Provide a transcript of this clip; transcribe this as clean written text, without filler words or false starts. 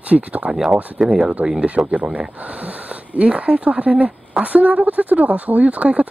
地域とかに合わせてね、やるといいんでしょうけどね。意外とあれね、アスナロ鉄道がそういう使い方。